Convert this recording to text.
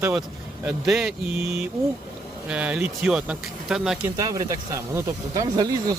Це от Д і У литьё на кентаврі так само. Ну, тобто там залізо.